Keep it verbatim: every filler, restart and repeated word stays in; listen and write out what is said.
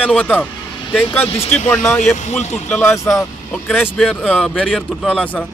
वता तांकां दिश्टी पडना हे पूल तुटलेलो आसा, हो crash bear barrier तुटलेलो आसा.